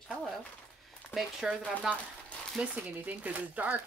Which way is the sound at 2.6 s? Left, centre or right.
Right.